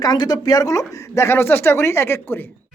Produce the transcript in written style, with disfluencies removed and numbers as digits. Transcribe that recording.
কাঙ্ক্ষিত পেয়ারগুলো দেখানোর চেষ্টা করি এক এক করে।